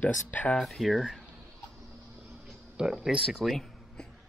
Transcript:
Best path here, but basically.